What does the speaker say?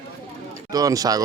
সাগর।